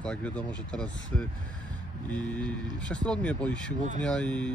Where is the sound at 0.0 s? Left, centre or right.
Centre.